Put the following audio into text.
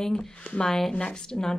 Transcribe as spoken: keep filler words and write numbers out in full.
My next non